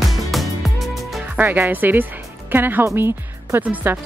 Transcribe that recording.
All right guys, Sadie's gonna help me put some stuff